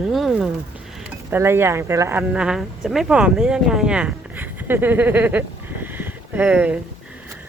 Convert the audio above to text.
แต่ละอย่างแต่ละอันนะคะจะไม่ผอมได้ยังไงอ่ะ เออ